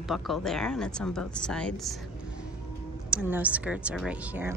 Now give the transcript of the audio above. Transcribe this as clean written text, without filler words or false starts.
Buckle there, and it's on both sides. And those skirts are right here.